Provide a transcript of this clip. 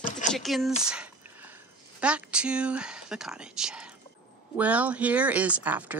With the chickens back to the cottage. Well, here is after.